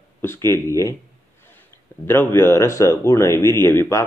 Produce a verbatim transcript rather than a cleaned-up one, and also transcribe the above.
उसके लिए द्रव्य, रस, गुण, वीर्य, विपाक।